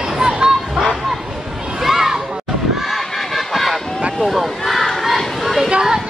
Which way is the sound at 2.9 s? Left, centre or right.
Centre.